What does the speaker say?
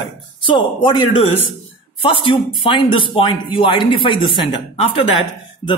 So what you do is, first you find this point, you identify the center. After that, the